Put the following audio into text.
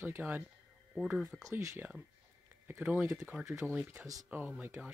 I got Order of Ecclesia. I could only get the cartridge only because, oh my gosh,